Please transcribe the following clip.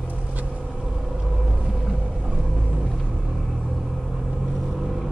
(no speech)